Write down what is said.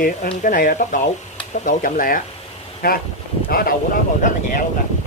Cái này là tốc độ chậm lẹ ha. Đó, đầu của nó còn rất là nhẹ luôn nè.